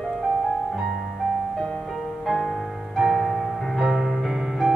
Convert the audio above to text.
(no speech)